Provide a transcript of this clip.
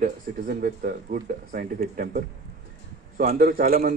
Citizen with good scientific temper. So అందరూ చాలామంది.